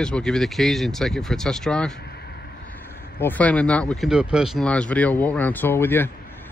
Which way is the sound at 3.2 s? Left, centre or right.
Centre.